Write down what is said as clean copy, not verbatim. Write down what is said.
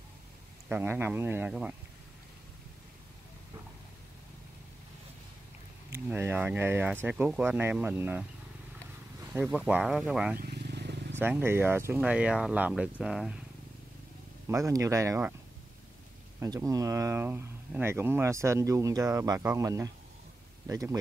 Cần ở nằm này nè các bạn. Này nghề xe cuốc của anh em mình thấy vất vả đó các bạn. Sáng thì xuống đây làm được mới có nhiêu đây nè các bạn. Cái này cũng sên vuông cho bà con mình nha, để chuẩn bị.